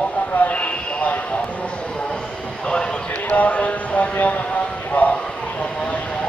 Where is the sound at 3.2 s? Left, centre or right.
Left.